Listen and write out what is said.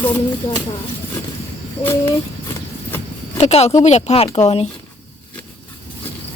บ่มีเสื้อผ้า อุ้ย แต่เก่าคือบ่อยากพลาดก่อนนี่